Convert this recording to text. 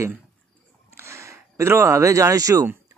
મિત્રો, હવે જાણીશું.